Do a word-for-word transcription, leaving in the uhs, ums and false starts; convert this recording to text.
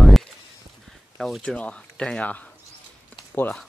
ဒါကိုကျွန်တော်တန်ရာပေါ်လာ။